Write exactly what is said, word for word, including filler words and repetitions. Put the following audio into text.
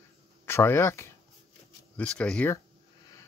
Triac, this guy here.